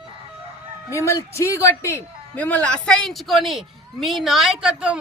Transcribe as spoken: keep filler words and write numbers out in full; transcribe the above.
మిమ్మల్ని చీగొట్టి, మిమ్మల్ని అసహించుకొని మీ నాయకత్వం.